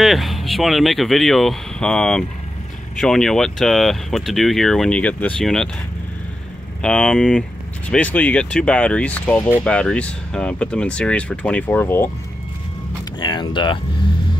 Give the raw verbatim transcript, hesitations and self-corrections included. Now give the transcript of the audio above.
Hey, just wanted to make a video um, showing you what uh, what to do here when you get this unit. Um, so basically you get two batteries, twelve volt batteries, uh, put them in series for twenty-four volt, and uh,